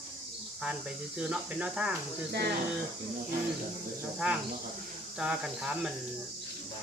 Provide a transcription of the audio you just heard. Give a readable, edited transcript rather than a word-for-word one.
ผ่านไปซื่อๆเนาะเป็นแนวทางซื่อๆเป็นแนวทาง แต่ว่าคันถามมัน